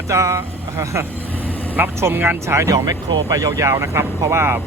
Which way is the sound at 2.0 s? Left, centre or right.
Right.